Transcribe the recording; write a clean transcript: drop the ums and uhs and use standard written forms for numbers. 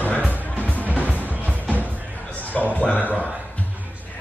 Right? This is called Planet Rock.